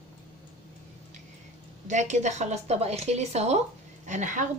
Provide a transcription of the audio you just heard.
ده كده خلاص طبقي خلص اهو. أنا هاخده.